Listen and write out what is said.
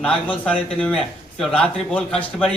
Nagamal sir అయితేనేమే, so రాత్రి pole కష్టపడి.